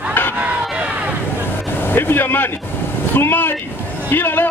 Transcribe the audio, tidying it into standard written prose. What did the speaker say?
Hivi jamani, Sumai ila leo.